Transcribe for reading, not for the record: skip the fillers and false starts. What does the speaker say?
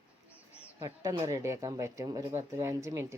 പെട്ടെന്ന് റെഡിയാക്കാൻ പറ്റും. ഒരു 10-15 മിനിറ്റ്.